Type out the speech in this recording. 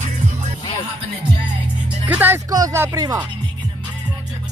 Cât ai scos la prima?